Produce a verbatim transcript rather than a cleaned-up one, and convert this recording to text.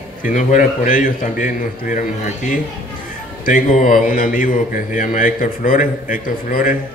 Si no fuera por ellos también no estuviéramos aquí. Tengo a un amigo que se llama Héctor Flores. Héctor Flores.